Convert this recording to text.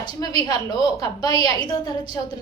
పశ్చిమ విహార్లో ఒక అబ్బాయి 5వ తరగతి చదువుతున్న.